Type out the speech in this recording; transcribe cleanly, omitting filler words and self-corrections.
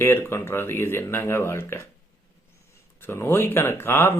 இருக்கோன்றது இது என்னங்க வாழ்க்கை? ஸோ நோய்க்கான காரணம்.